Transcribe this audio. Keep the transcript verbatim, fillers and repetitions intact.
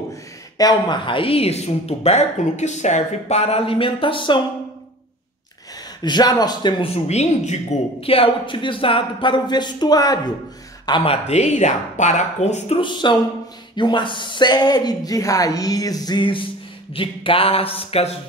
É uma raiz, um tubérculo que serve para alimentação. Já nós temos o índigo, que é utilizado para o vestuário, a madeira para a construção e uma série de raízes, de cascas.